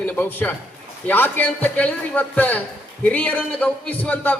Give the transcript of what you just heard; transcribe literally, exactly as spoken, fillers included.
ಬಹುಶಃ. ಯಾಕೆ ಅಂತ ಕೇಳಿದ್ರೆ, ಇವತ್ತ ಹಿರಿಯರನ್ನು ಗೌರವಿಸುವಂತ.